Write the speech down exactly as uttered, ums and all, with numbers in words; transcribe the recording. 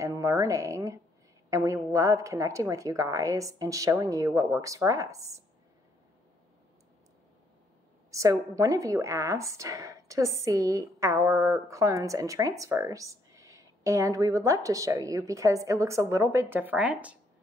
And learning, and we love connecting with you guys and showing you what works for us. So one of you asked to see our clones and transfers, and we would love to show you because it looks a little bit different.